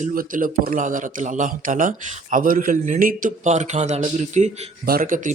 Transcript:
செல்வத்தில், பொருளாதாரத்தில் அல்லாஹ் தாலா அவர்கள் நினைத்து பார்க்காத அளவிற்கு பரக்கத்தை.